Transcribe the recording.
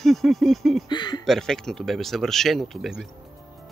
Перфектното бебе, съвършеното бебе.